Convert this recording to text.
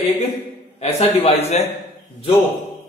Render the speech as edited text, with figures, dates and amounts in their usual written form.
एक ऐसा डिवाइस है जो